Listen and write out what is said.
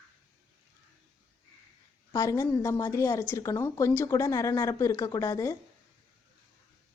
பாருங்கள், இந்த மாதிரி அரைச்சிருக்கணும். கொஞ்சம் கூட நர நரப்பு இருக்கக்கூடாது.